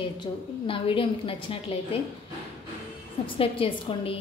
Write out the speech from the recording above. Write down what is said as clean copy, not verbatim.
నా వీడియో మీకు నచ్చినట్లయితే సబ్స్క్రైబ్ చేసుకోండి.